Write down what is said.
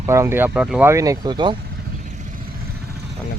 પરમદી આપણે આટલું વાવી નાખ્યું હતું. અને.